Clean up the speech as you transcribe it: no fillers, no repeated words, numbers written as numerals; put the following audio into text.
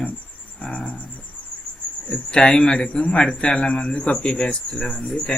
Time எடுக்கும். அடுத்த எல்லாம் வந்து காப்பி பேஸ்ட்டில் வந்து.